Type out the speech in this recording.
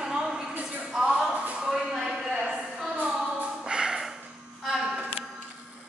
Tunnel because you're all going like this. Tunnel.